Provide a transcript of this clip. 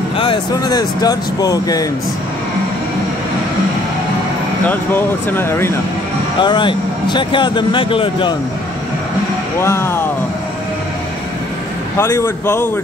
Oh, it's one of those dodgeball games. Dodgeball Ultimate Arena. All right, check out the Megalodon. Wow. Hollywood Bowl.